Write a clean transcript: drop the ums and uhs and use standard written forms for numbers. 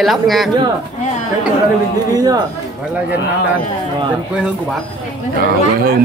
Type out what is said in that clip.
Lóc nha. Vậy là dân Nam Đàn, dân quê hương của bác. À, quê hương.